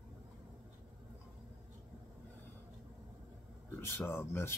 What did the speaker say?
There's Mr.